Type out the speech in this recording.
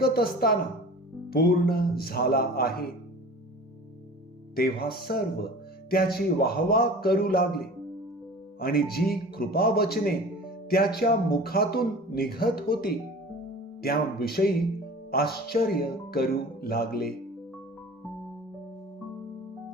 असताना पूर्ण झाला आहे. तेव्हा सर्व त्याची वाहवा करू लागले आणि जी कृपावचने त्याच्या मुखातून निघत होती त्याविषयी आश्चर्य करू लागले.